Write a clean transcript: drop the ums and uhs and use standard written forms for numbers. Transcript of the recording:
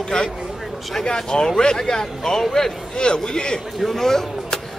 Okay. I got you. Already. I got you. Already. Yeah, we here. You don't know him?